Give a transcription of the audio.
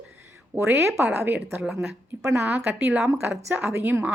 ஒரே பாலாகவே எடுத்துடலாங்க. இப்போ நான் கட்டி இல்லாமல் கரைச்சி அதையும்.